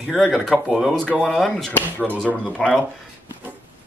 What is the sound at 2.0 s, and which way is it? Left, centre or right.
Speech, right.